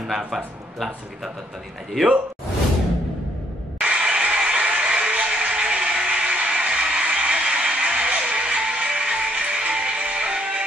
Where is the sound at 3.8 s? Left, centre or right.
Right.